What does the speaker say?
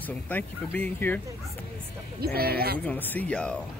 So thank you for being here. And we're gonna see y'all.